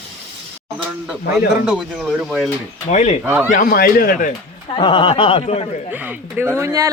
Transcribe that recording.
12 കുഞ്ഞുങ്ങൾ ഒരു മുയലിന്. മൊയില്, ഞാൻ മയില് കേട്ടെ. ഇത് ഊഞ്ഞാൽ.